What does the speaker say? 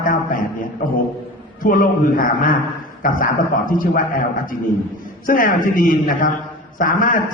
1998 เนี่ยโอ้โหทั่วโลกฮือฮามากกับสารประกอบที่ชื่อว่า L-arginine ซึ่ง L-arginine นะครับสามารถ